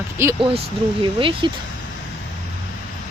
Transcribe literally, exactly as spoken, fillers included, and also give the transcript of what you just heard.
І ось другий вихід.